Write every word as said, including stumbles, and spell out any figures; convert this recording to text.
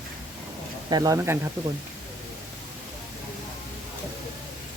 แปดร้อยเหมือนกันครับทุกคน